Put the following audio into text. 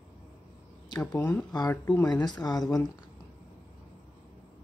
Upon R2 minus R1।